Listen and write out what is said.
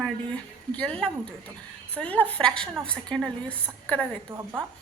ಮಾಡಿ ಎಲ್ಲ ಮುಗಿದೋಯ್ತು. ಸೊ ಎಲ್ಲ ಫ್ರ್ಯಾಕ್ಷನ್ ಆಫ್ ಸೆಕೆಂಡಲ್ಲಿ ಸಕ್ಕತ್ತಾಗಾಯಿತು ಹಬ್ಬ.